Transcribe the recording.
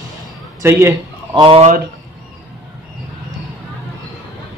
सही है। और।